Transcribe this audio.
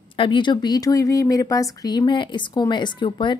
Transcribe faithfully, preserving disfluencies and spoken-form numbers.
अब ये जो बीट हुई हुई मेरे पास क्रीम है, इसको मैं इसके ऊपर।